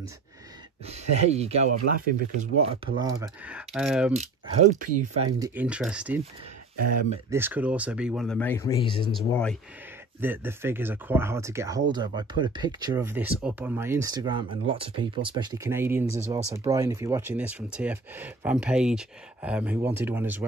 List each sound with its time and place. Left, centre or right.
0.8 s speech: right; by 4.1 s centre
4.7 s speech: right
5.4 s speech: centre
7.2 s speech: centre
9.1 s speech: centre
10.2 s speech: centre